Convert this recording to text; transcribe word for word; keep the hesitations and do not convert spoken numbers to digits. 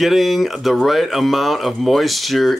Getting the right amount of moisture.